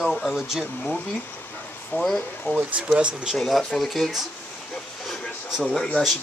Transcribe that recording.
A legit movie for it, Polar Express. I can show that for the kids. So that should.